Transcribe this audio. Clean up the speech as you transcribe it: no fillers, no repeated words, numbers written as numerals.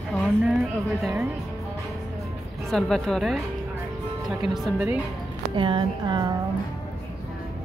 Owner over there, Salvatore, talking to somebody, and.